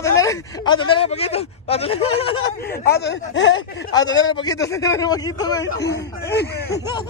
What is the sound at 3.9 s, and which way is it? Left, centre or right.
Speech, centre.